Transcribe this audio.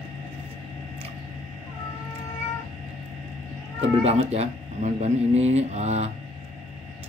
Tebel banget ya teman-teman ini.